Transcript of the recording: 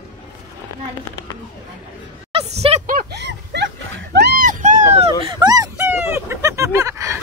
Nein, nicht.